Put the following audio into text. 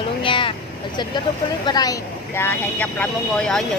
Luôn nha. Mình xin kết thúc clip ở đây và hẹn gặp lại mọi người ở những.